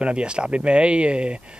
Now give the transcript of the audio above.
Begynder vi at slappe lidt mere af.